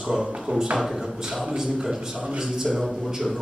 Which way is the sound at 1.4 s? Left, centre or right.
Centre.